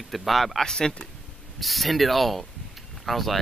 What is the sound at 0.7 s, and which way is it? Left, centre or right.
Speech, centre.